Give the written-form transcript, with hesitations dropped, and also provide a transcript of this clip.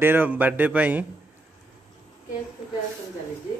Birthday ପାଇଁ cake preparation ଚାଲିଛି।